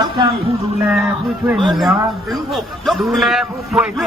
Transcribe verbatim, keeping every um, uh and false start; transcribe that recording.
จ้างผู้ดูแลผู้ช่วยเหลือ ถึงหกยก ดูแลผู้ป่วย